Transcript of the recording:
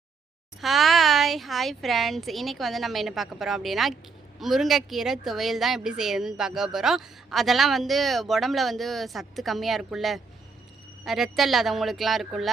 Hi hi friends, இன்றைக்கி வந்து நம்ம என்ன பார்க்க போகிறோம் அப்படின்னா முருங்கைக்கீரை துவையல் தான் எப்படி செய்யறதுன்னு பார்க்க போகிறோம். அதெல்லாம் வந்து உடம்புல வந்து சத்து கம்மியாக இருக்கும்ல, ரத்தம் இல்லாதவங்களுக்குலாம் இருக்கும்ல.